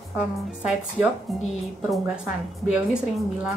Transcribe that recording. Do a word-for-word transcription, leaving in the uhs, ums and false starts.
Um, side job di perunggasan. Beliau ini sering bilang.